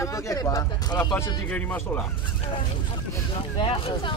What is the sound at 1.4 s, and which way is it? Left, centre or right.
Speech, left.